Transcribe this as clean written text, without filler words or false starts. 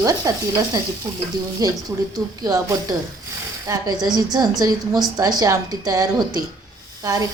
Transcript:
बरं का, ती लसणाची फोडणी देऊन घ्यायची, थोडी तूप किंवा बटर टाकायचं, अशी झणझणीत मस्त अशी आमटी तयार होते.